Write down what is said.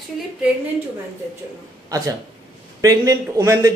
Actually pregnant উম্যানদের জন্য। আচ্ছা, pregnant ওম্যানদের।